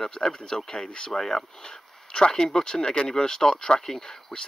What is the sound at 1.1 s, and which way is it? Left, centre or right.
Speech, centre.